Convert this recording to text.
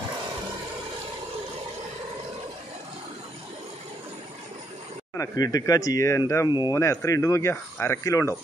കിടുക്കാച്ചി എന്റെ മോനെ എത്രയുണ്ട് നോക്കിയാ, 1/2 കിലോ ഉണ്ടാവും.